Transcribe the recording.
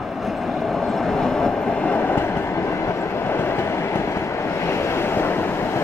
(no speech)